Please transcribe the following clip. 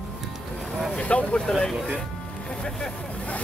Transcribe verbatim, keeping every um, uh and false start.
Don't push the lady.